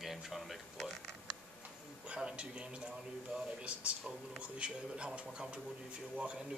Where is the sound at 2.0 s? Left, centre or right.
Right.